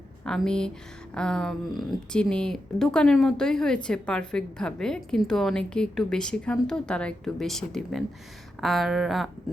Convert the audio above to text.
আমি চিনি দোকানের মতোই হয়েছে পারফেক্টভাবে, কিন্তু অনেকে একটু বেশি খান তো তারা একটু বেশি দিবেন। আর।